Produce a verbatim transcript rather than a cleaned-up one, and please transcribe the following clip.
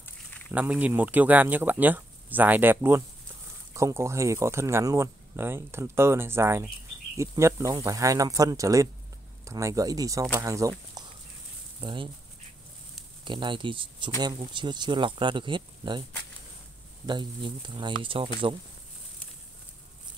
năm mươi nghìn một ki lô gam nhé các bạn nhé. Dài đẹp luôn, không có hề có thân ngắn luôn. Đấy, thân tơ này, dài này, ít nhất nó cũng phải hai năm phân trở lên. Thằng này gãy thì cho vào hàng giống. Đấy. Cái này thì chúng em cũng chưa chưa lọc ra được hết. Đấy. Đây, những thằng này cho vào giống.